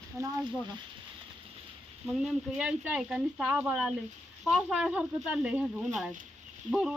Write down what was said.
आणि आज बघा मग नेमकं यायचं आहे का नुसतं आबाळ आलंय, पावसाळ्यासारखं चाललंय ह्या उन्हाळ्यात भर.